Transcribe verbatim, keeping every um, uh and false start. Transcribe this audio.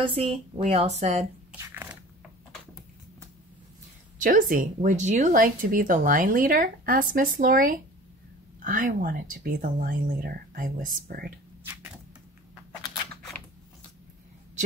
Josie, we all said. Josie, would you like to be the line leader? Asked Miss Laurie. I wanted to be the line leader, I whispered.